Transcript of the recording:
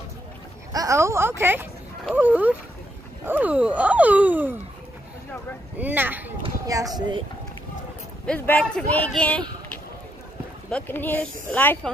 Uh-oh, okay. Ooh. Ooh, ooh. Nah, y'all see it. It's back to me again. Buccaneers life on.